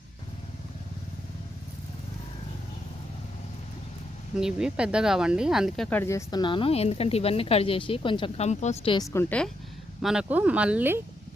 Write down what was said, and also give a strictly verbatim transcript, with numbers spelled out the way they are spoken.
ఇవి పెద్దగా అవండి, అందుకే కట్ చేస్తున్నాను. ఎందుకంటే ఇవన్నీ కట్ చేసి కొంచెం కంపోస్ట్ చేసుకుంటే మనకు మళ్ళీ.